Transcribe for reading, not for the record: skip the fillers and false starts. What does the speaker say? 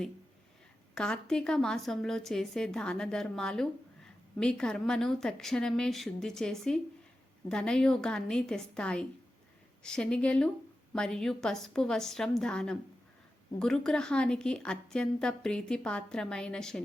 కార్తీక మాసంలో చేసే దాన ధర్మాలు మీ కర్మను తక్షణమే శుద్ధి చేసి ధనయోగాన్ని తెస్తాయి. శనిగలు మరియు పసుపు వస్త్రం దానం. గురుగ్రహానికి అత్యంత ప్రీతిపాత్రమైన.